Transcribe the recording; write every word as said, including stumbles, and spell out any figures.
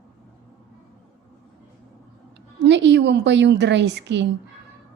Naiwan pa yung dry skin.